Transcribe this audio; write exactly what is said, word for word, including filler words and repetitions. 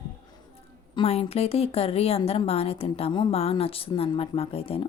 మా ఇంట్లో అయితే ఈ కర్రీ అందరం బాగానే తింటాము, బాగా నచ్చుతుంది అనమాట మాకైతేను.